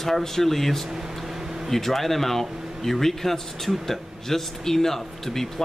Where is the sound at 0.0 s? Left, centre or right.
Centre.